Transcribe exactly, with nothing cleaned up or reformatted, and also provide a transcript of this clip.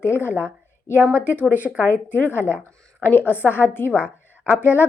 तेल घाला, यामध्ये थोडेसे काळे तीळ घाला आणि असा हा दिवा आपल्याला.